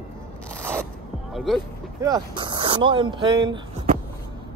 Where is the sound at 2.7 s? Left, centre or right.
Centre.